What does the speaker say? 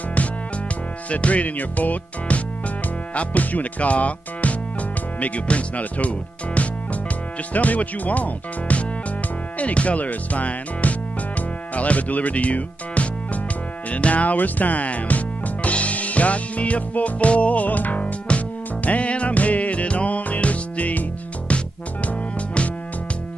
Said, trade in your Ford, I'll put you in a car, make you a prince, not a toad. Just tell me what you want. Any color is fine. I'll have it delivered to you in an hour's time. Got me a 4-4, and I'm headed on the interstate.